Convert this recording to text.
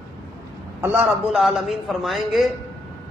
अल्लाह रब्बुल आलमीन फरमाएंगे।